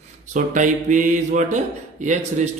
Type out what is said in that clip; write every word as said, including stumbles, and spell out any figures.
So type A is what? X raised.